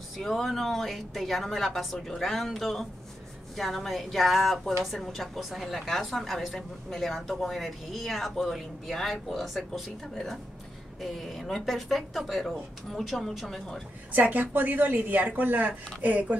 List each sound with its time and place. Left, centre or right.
0.2 s a woman's voice: centre
14.1 s a woman's voice: right